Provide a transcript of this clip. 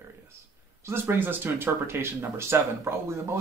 So this brings us to interpretation number 7, probably the most